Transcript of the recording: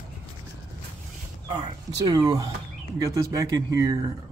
All right, so we got this back in here.